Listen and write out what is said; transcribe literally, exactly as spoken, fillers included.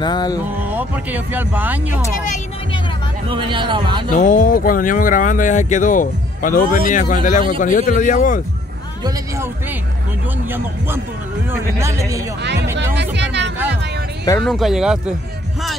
No, porque yo fui al baño. Es que ahí no venía grabando. No venía grabando. No, cuando veníamos grabando ya se quedó. Cuando vos venías con el teléfono, cuando yo te lo di a vos. Yo le dije a usted, don Johnny, ya no aguanto, le dije yo. Me metí a un supermercado. Pero nunca llegaste.